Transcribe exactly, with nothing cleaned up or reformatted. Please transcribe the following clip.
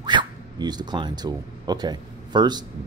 Use the Klein tool. Okay, first.